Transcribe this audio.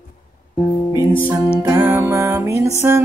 Minsan tama, minsan.